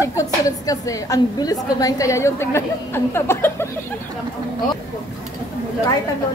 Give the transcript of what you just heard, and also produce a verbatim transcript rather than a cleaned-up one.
Si Coach Ritz kasi, ang bilis kumain kaya yung tingnan ang taba. Kahit ano.